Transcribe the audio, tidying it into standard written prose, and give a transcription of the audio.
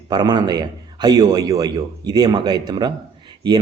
పరమానందయ్య: అయ్యో అయ్యో అయ్యో, ఇదే మగాయిత్తంరా.